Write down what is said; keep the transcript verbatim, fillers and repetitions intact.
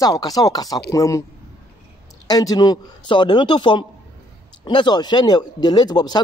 A ɔkasa wɔ kasakoa mu. Ɛnti no, sɛ ɔde no to fam na sɛ ɔhwɛ nea the late Bob.